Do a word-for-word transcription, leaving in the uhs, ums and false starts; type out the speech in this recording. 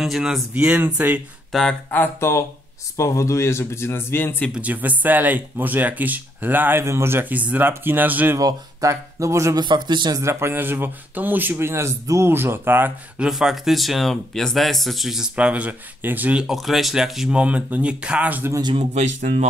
Będzie nas więcej, tak, a to spowoduje, że będzie nas więcej, będzie weselej, może jakieś live'y, może jakieś zdrapki na żywo, tak, no bo żeby faktycznie zdrapać na żywo, to musi być nas dużo, tak, że faktycznie, no, ja zdaję sobie oczywiście sprawę, że jeżeli określę jakiś moment, no nie każdy będzie mógł wejść w ten moment.